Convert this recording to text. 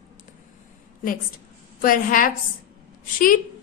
Next, perhaps she